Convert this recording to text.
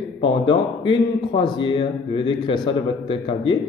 Pendant une croisière. Vous devez écrire ça dans votre cahier.